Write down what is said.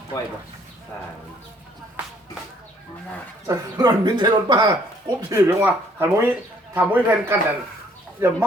ก้อยบ่ ใส่ รถบินใส่รถมากุ๊บถีบลงมาขันมุ้ยทำมุ้ยแผ่นกันนั่น อย่า